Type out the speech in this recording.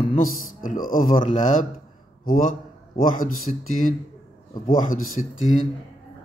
نص ال overlap هو 61 ب61.